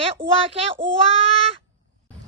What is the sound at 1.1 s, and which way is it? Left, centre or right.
Child singing, right.